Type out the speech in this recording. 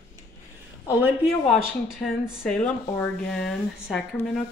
Olympia, Washington, Salem, Oregon, Sacramento,